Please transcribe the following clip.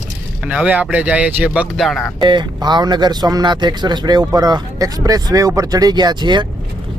અને હવે આપણે જઈએ છીએ બગદાણા. એ ભાવનગર સોમનાથ એક્સપ્રેસ વે ઉપર ચડી ગયા છીએ.